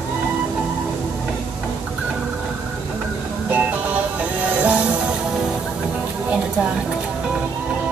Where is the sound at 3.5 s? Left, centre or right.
Centre.